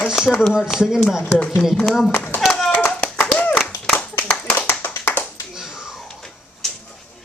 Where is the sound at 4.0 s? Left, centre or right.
Left.